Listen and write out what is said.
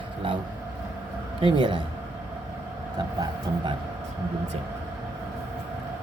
เรา ไม่มีอะไร ตักบาตรทำบาตรทำบุญเสร็จ